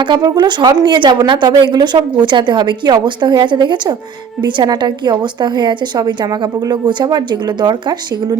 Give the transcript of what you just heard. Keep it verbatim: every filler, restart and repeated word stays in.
কাপড়গুলো সব নিয়ে যাব না, তবে এগুলো সব গোছাতে হবে। কি অবস্থা হয়ে আছে দেখেছো, বিছানাটার কি অবস্থা হয়ে আছে। সব এই জামা কাপড়গুলো গোছাবো, আর যেগুলো দরকার সেগুলো।